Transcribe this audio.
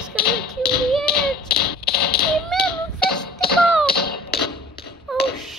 It's gonna kill the edge. Festival. Oh.